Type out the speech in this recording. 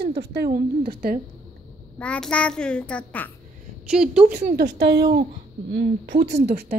Дуртай юу, өмдөнд дуртай юу? Балаан дуртай. Чи дүүплэн дуртай юу, пүүзэн дуртай?